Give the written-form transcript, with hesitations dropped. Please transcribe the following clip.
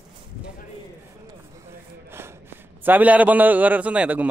चाबी ल्याएर बन्द गरेर छ नि त यहाँ त गुम्बा।